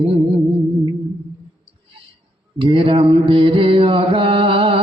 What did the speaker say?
গেরাম বেড়ে অগা।